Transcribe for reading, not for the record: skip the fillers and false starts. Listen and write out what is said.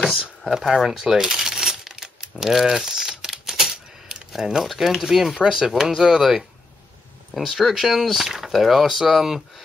apparently. Yes. They're not going to be impressive ones, are they? Instructions, there are some.